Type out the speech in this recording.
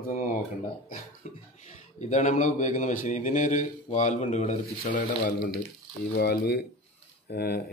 നോക്കണ്ട. ഇതാണ് നമ്മൾ ഉപയോഗിക്കുന്ന മെഷീൻ. ഇതിനൊരു വാൽവുണ്ട്, ഇവിടെ ഒരു പിച്ചളയുടെ വാൽവുണ്ട്. ഈ വാൽവ്.